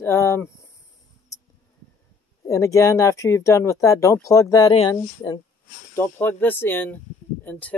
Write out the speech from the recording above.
And again, after you've done with that, don't plug that in, and don't plug this in until